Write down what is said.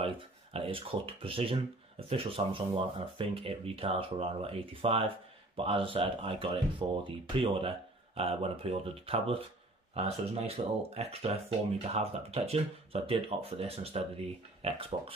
And it is cut to precision, official Samsung one, and I think it retails for around about 85. But as I said, I got it for the pre-order when I pre-ordered the tablet. So it's a nice little extra for me to have that protection. So I did opt for this instead of the Xbox.